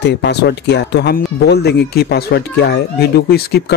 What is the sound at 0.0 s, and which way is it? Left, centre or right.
Speech, left.